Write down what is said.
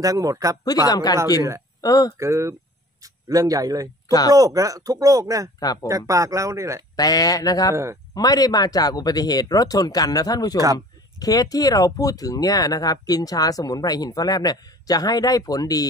ทั้งหมดครับ พฤติกรรมการกิน ปากของเรานี่แหละ เออ คือเรื่องใหญ่เลย ทุกโรคนะทุกโรคนะ ครับผม จากปากเรานี่แหละ แต่นะครับ เออ ไม่ได้มาจากอุบัติเหตุรถชนกันนะท่านผู้ชม ครับ เคสที่เราพูดถึงเนี่ยนะครับ กินชาสมุนไพรหินฟ้าแลบเนี่ยจะให้ได้ผลดี